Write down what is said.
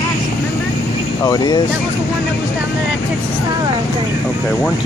Remember? Oh, it is? That was the one that was down there at Texas Tyler, I think. Okay, 1,